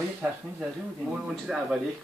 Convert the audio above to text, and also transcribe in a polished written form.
یه تخمین زده بودیم. اون چیز اولیه.